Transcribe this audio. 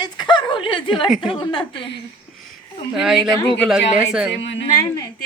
खारवली होती वाटतं उन्हातून. आईला भूक लागली असं. नाही नाही.